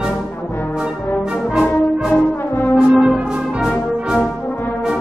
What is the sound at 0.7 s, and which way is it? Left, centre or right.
Brass instrument, centre.